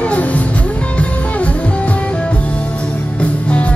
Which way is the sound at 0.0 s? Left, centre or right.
Left.